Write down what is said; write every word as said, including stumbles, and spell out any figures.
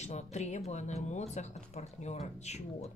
Требуя на эмоциях от партнера чего-то.